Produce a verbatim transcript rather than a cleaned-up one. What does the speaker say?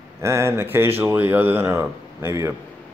And occasionally, other than a maybe a